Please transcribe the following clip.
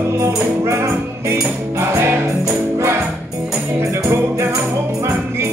All around me, I had to cry, had to go down on my knees.